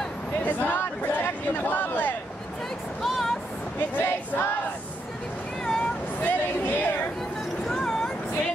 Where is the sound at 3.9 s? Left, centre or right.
Left.